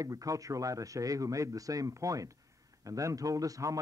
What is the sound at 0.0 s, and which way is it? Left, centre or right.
A man's voice, right.